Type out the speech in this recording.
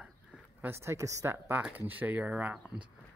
Let's take a step back and show you around.